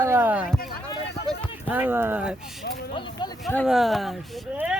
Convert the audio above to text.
সাবাস সাবাস।